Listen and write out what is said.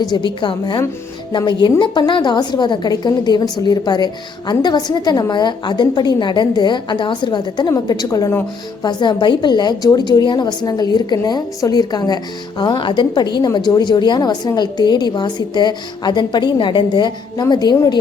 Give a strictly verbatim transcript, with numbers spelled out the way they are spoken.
ஜெபிக்காம நம்ம என்ன பண்ணால் அந்த ஆசீர்வாதம் கிடைக்கும்னு தேவன் சொல்லியிருப்பாரு. அந்த வசனத்தை நம்ம அதன்படி நடந்து அந்த ஆசீர்வாதத்தை நம்ம பெற்றுக்கொள்ளணும். வச பைபிளில் ஜோடி ஜோடியான வசனங்கள் இருக்குன்னு சொல்லியிருக்காங்க. அதன்படி நம்ம ஜோடி ஜோடியான வசனங்கள் தேடி வாசித்து அதன்படி நடந்து நம்ம தேவனுடைய.